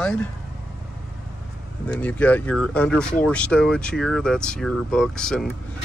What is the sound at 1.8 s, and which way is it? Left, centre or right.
Speech, centre.